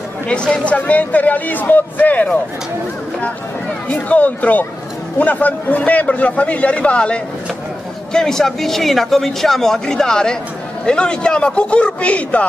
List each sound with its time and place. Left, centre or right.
0.3 s speech: centre
3.9 s speech: centre